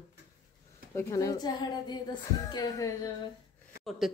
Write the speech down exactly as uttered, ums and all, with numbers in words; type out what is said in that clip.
ওইখানে চেহারা দিয়ে তো স্কিন কেয়ার হয়ে যাবে। করতে।